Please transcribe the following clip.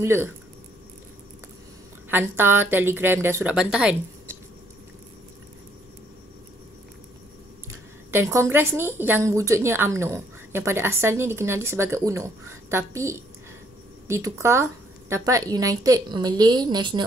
Mula hantar telegram dan surat bantahan. Dan kongres ni yang wujudnya UMNO, yang pada asalnya dikenali sebagai UNO, tapi ditukar dapat United Malay National.